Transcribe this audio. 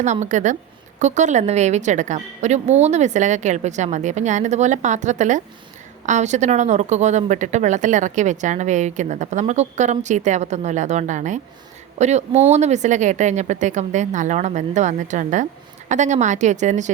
നമുക്കിത് കുക്കറിലൊന്ന് വേവിച്ചെടുക്കാം. ഒരു 3 വിസിലൊക്കെ കേൾപ്പിച്ചാൽ മതി. അപ്പം ഞാനിതുപോലെ പാത്രത്തിൽ ആവശ്യത്തിനുള്ള നുറുക്ക് ഗോതമ്പിട്ടിട്ട് വെള്ളത്തിൽ ഇറക്കി വെച്ചാണ് വേവിക്കുന്നത്. അപ്പോൾ നമ്മൾ കുക്കറും ചീത്തയാവത്തൊന്നുമില്ല, അതുകൊണ്ടാണ്. ഒരു 3 വിസിൽ കേട്ട് കഴിഞ്ഞപ്പോഴത്തേക്കും ദേ നല്ലോണം വെന്ത് വന്നിട്ടുണ്ട്. അതങ്ങ് മാറ്റി വെച്ചതിന് ശേഷം.